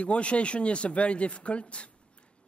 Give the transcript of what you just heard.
Negotiation is very difficult.